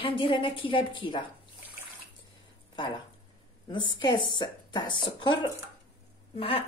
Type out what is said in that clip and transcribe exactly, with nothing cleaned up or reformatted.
حندير أنا كيله بكيله. Voilà، نص كاس تاع السكر مع.